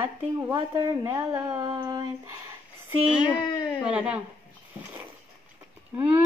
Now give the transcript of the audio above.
Ating watermelon. See you. Wala lang.